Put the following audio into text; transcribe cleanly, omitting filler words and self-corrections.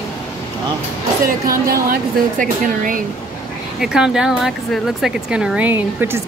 Huh? I said it calmed down a lot because it looks like it's gonna rain. It calmed down a lot because it looks like it's gonna rain, which is